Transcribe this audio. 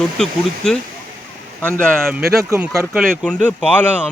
தொட்டு கொடுத்து அந்த மிதக்கும் கற்களை கொண்டு பாலம்.